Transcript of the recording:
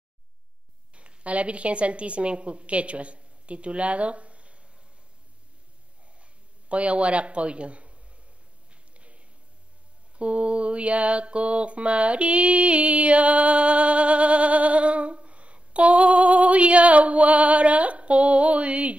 A la Virgen Santísima en quechuas, titulado Qoya Waraqoyu. Kuyakuq María, Qoya Waraqoyu.